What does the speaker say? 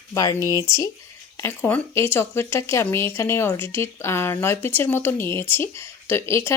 বার নিয়েছি। এখন এই চকলেটটাকে আমি এখানে অলরেডি 9 পিসের মতো নিয়েছি। তো এখানে।